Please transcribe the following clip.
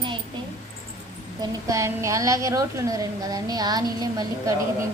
అయితే కొన్ని కొన్ని అలాగే రోట్లు నూరాను కదండి, ఆ నీళ్ళే మళ్ళీ కడిగి.